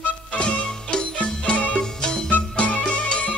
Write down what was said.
(no speech)